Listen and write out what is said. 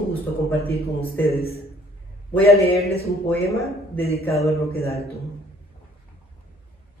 Gusto compartir con ustedes. Voy a leerles un poema dedicado a Roque Dalton.